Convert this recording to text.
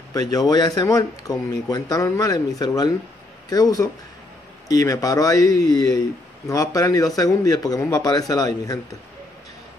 Pues yo voy a ese mall con mi cuenta normal en mi celular que uso y me paro ahí y no va a esperar ni 2 segundos y el Pokémon va a aparecer ahí, mi gente.